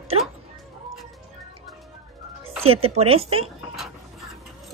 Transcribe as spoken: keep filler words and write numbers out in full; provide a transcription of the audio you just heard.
siete por este.